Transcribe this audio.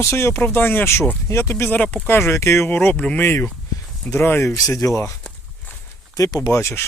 Своє оправдання що? Я тобі зараз покажу, як я його роблю, мию, драю і всі діла. Ти побачиш.